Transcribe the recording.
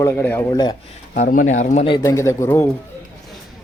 ಒಳಗಡೆ ಒಳ್ಳೆ ಅರಮನೆ ಅರಮನೆ ಇದ್ದಂಗಿದೆ ಗುರು.